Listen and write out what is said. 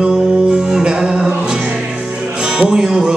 own now, on your